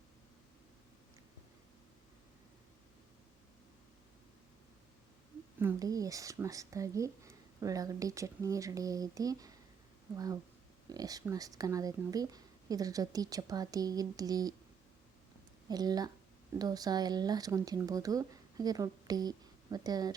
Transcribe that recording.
ನೋಡಿ ಎಷ್ಟು ಮಸ್ತಾಗಿ ಉಳ್ಳಾಗಡ್ಡಿ ಚಟ್ನಿ ರೆಡಿ ಐತಿ. ವಾವ್, ಎಷ್ಟು ಮಸ್ತ್ ಕಾಣತೈತಿ ನೋಡಿ. ಇದ್ರ ಜೊತೆ ಚಪಾತಿ, ಇಡ್ಲಿ ಎಲ್ಲ, ದೋಸೆ ಎಲ್ಲ ಹಚ್ಕೊಂಡು ತಿನ್ಬೋದು. ಹಾಗೆ ರೊಟ್ಟಿ ಮತ್ತು.